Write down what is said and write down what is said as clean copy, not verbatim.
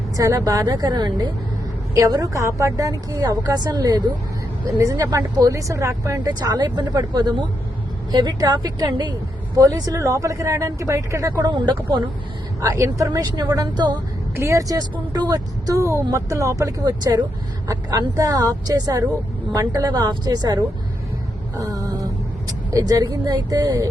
చాలా బాధాకరం అండి. ఎవరు కాపాడడానికి అవకాశం లేదు. నిజం చెప్పాలంటే పోలీసులు రాకపోయింటే చాలా ఇబ్బంది పడిపోదాము. హెవీ ట్రాఫిక్ అండి. పోలీసులు లోపలికి రావడానికి బయటకు వెళ్ళడానికి కూడా ఉండకపోను. ఆ ఇన్ఫర్మేషన్ ఇవ్వడంతో క్లియర్ చేసుకుంటూ వస్తూ మొత్తం లోపలికి వచ్చారు. అంతా ఆఫ్ చేశారు, మంటలు అవి ఆఫ్ చేశారు. జరిగింది అయితే.